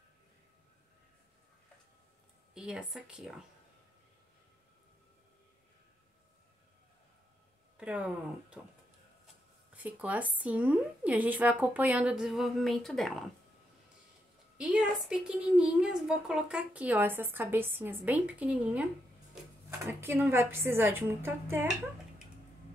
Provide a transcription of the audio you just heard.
E essa aqui, ó. Pronto. Ficou assim, e a gente vai acompanhando o desenvolvimento dela. E as pequenininhas, vou colocar aqui, ó, essas cabecinhas bem pequenininhas. Aqui não vai precisar de muita terra.